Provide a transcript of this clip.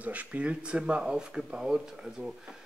Spielzimmer aufgebaut. Also.